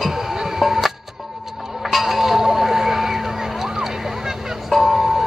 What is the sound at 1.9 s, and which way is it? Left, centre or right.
Clink, centre.